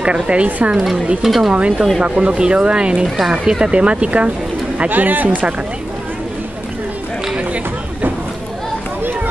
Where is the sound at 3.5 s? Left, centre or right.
Right.